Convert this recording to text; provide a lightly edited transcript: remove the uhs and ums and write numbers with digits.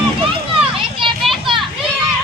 ಬೇಕೇ ಬೇಕು.